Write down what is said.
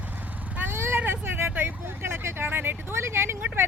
നല്ല രസമുണ്ട് കേട്ടോ ഈ പൂക്കളൊക്കെ കാണാനായിട്ട്. ഇതുപോലെ ഞാൻ ഇങ്ങോട്ട്.